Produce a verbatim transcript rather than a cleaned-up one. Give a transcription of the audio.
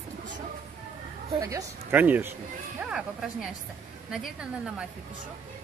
Пишу. Пойдешь? Конечно. Да, попражняешься. На девять ноль ноль на мафию пишу.